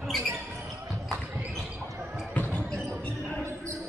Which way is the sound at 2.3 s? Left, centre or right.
Left.